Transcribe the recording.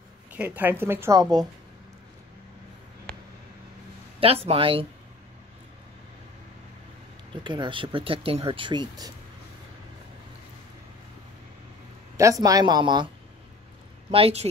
Okay, time to make trouble. That's mine. Look at her, she's protecting her treat. That's my mama. My treat.